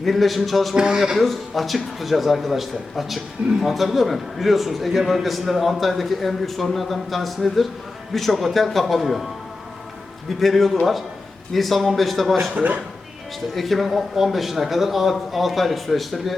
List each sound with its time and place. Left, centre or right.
0.0 s a man's voice: centre
0.8 s speech: centre
1.2 s a man's voice: centre
10.2 s a man's voice: centre
12.5 s speech: right
13.5 s a man's voice: centre